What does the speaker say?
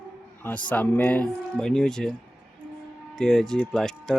આ સામે બન્યું છે તે હજી પ્લાસ્ટર.